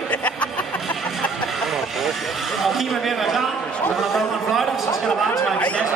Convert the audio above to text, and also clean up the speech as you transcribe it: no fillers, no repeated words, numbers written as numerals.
Og Kim er ved at være klar. Så når dommeren fløjter, så skal der bare trækkes.